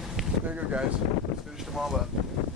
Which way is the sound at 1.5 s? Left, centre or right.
Centre.